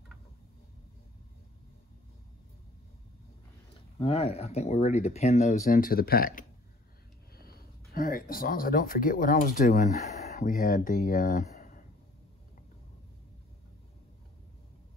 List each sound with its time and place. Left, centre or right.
4.0 s speech: centre